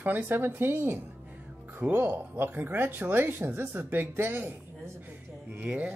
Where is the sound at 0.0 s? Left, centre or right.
Right.